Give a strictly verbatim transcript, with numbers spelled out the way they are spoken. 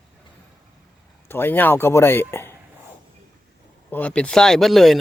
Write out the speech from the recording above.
ถอยยาวก็บ่ได้ เพราะว่าเป็นทรายเบิดเลยนะ